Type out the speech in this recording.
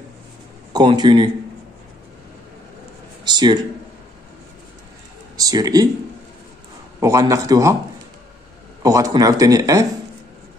Continue sur I، وغناخدوها وغتكون عاوتاني f.